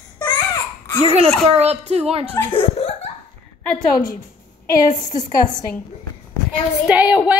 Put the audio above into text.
You're gonna throw up too, aren't you? I told you. It's disgusting. Stay away.